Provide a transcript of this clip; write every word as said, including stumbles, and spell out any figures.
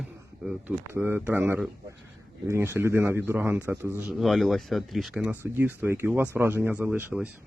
Е, Тут е, тренер, вірніше, людина від Ураган, це тут жалілася трішки на суддівство. Які у вас враження залишились?